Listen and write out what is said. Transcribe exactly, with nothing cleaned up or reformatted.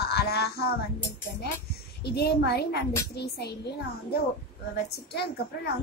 அழகாக வந்திருக்குன்னு. இதே மாதிரி நான் இந்த த்ரீ சைட்லேயும் நான் வந்து வச்சுட்டு அதுக்கப்புறம் நான் வந்து.